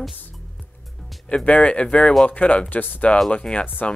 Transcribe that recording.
It very well could have, just looking at some